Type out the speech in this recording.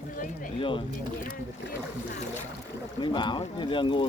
Đúng rồi. Mình bảo thì giờ ngồi.